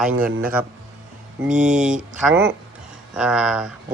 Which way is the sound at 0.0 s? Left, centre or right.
Centre.